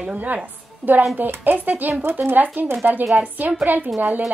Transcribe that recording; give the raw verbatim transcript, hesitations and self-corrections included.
y una horas. Durante este tiempo tendrás que intentar llegar siempre al final de la